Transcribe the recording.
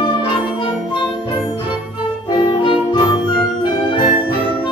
(no speech)